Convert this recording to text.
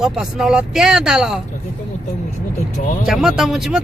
Ua pom snow los tiag ntag los. Tsam muaj tau mus tsis muaj.